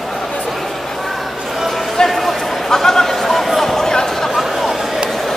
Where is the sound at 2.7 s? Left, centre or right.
Centre.